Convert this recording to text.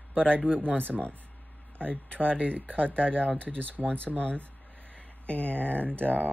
But I do it once a month. I try to cut that down to just once a month. And